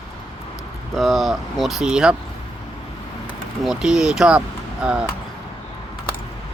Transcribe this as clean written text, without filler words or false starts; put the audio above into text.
ก็โหมด4ครับ โหมดที่ชอบ